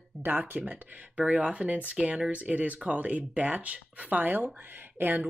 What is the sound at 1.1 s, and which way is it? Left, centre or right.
Speech, right.